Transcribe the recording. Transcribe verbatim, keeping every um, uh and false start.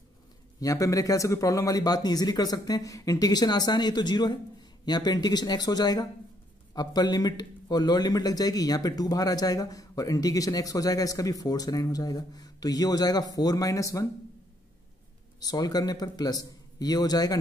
यहाँ पे मेरे ख्याल से कोई प्रॉब्लम वाली बात नहीं, इजीली कर सकते हैं। इंटीग्रेशन आसान है, ये तो जीरो है, यहाँ पे इंटीग्रेशन एक्स हो जाएगा, अपर लिमिट और लोअर लिमिट लग जाएगी, यहाँ पे टू बाहर आ जाएगा और इंटीग्रेशन एक्स हो जाएगा, इसका भी फोर से नाइन हो जाएगा। तो ये हो जाएगा four minus one solve करने पर, प्लस ये हो जाएगा।